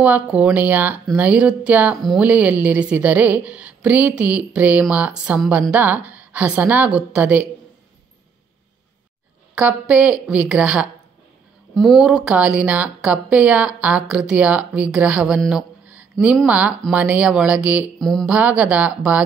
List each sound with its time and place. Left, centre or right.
0.0 s speech: centre
9.6 s a woman's voice: centre